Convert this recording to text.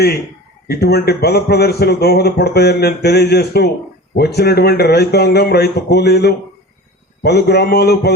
ఇటువంటి బల ప్రదర్శనలు దోహదపడతాయని నేను తెలియజేస్తూ వచ్చినటువంటి రైతాంగం, రైతు కూలీలు, పలు గ్రామాలు, పలు